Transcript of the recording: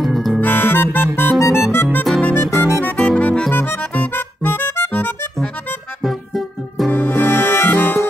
(no speech)